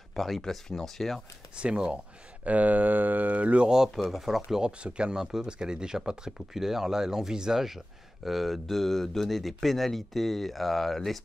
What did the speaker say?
Paris, place financière, c'est mort. L'Europe, va falloir que l'Europe se calme un peu parce qu'elle n'est déjà pas très populaire. Là, elle envisage de donner des pénalités à l'Espagne.